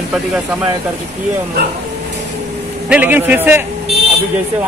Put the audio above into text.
गणपति का समय करके किए उन्होंने। नहीं, लेकिन फिर से अभी जैसे।